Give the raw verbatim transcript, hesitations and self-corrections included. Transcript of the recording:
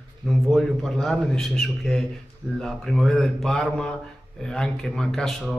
Non voglio parlarne, nel senso che la primavera del Parma, eh, anche mancassero